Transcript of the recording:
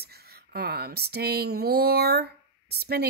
Spending